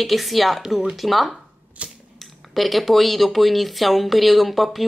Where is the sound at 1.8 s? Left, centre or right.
Right.